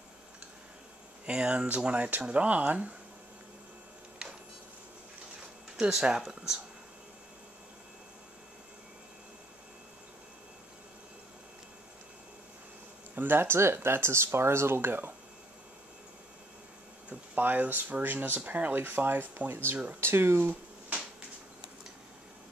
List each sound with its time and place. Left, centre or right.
1.2 s speech: right
4.2 s a sound: centre
5.8 s speech: centre
13.1 s speech: right
17.1 s speech: right
20.0 s speech: right